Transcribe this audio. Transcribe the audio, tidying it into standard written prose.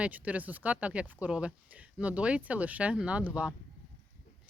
Чотири соска, так як в корови. Но доїться лише на два.